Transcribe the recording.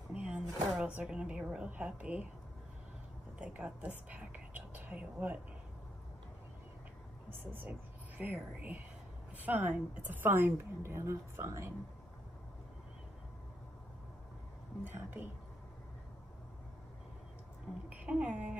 Man, the girls are gonna be real happy that they got this package. I'll tell you what. This is a very fine, it's a fine bandana, fine. I'm happy. Okay,